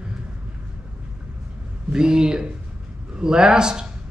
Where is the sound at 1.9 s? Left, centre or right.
Centre.